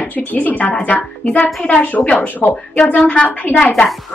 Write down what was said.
去提醒一下大家，你在佩戴手表的时候，要将它佩戴在。